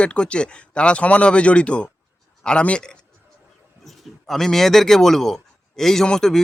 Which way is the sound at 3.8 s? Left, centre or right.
Centre.